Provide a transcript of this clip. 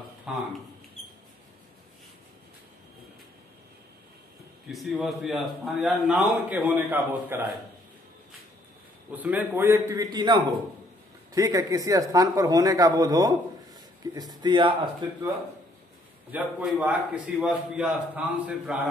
स्थान, किसी वस्तु या स्थान या नाउन के होने का बोध कराए, उसमें कोई एक्टिविटी ना हो, ठीक है, किसी स्थान पर होने का बोध हो कि स्थिति या अस्तित्व। जब कोई वाक्य किसी वस्तु या स्थान से प्रारंभ।